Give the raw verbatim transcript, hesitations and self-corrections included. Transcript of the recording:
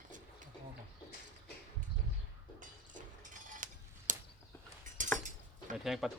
ไปแทงปลา